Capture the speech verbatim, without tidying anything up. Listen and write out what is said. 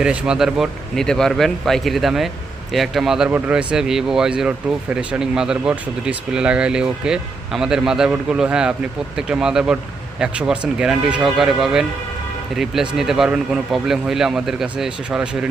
Fresh motherboard নিতে পারবেন পাইকারি দামে। এই একটা মাদারবোর্ড রয়েছে Vivo Y zero two, fresh running motherboard, শুধু ডিসপ্লে লাগাইলে ওকে। আমাদের মাদারবোর্ডগুলো, হ্যাঁ, আপনি প্রত্যেকটা মাদারবোর্ড একশো পার্সেন্ট গ্যারান্টি সহকারে পাবেন, রিপ্লেস নিতে পারবেন। কোনো প্রবলেম হইলে আমাদের কাছে এসে সরাসরি।